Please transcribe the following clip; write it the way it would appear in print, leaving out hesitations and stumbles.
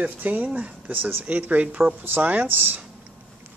15. This is 8th grade Purple Science.